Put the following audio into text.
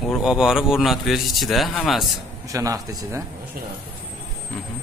Olib borib o'rnatib berish ichida hammasi o'sha narxni ichida. O'sha narx.